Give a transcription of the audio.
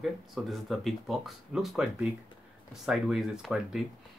Okay, so this is the big box. Looks quite big. Sideways it's quite big.